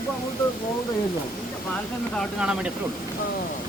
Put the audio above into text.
അങ്ങോട്ട് പോകാൻ കഴിയുമല്ലോ. പാലത്തിൽ നിന്ന് താഴോട്ട് കാണാൻ വേണ്ടി അത്രേ ഉള്ളൂ.